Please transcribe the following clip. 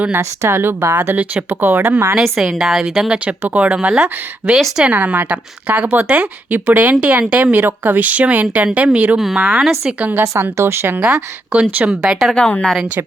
నష్టాలు, బాధలు చెప్పుకోవడం మానేసేయండి. ఆ విధంగా చెప్పుకోవడం వల్ల వేస్టేనమాట. కాకపోతే ఇప్పుడు ఏంటి అంటే మీరు ఒక్క విషయం ఏంటంటే మీరు మానసికంగా సంతోషంగా కొంచెం బెటర్గా ఉన్నారని చెప్పి.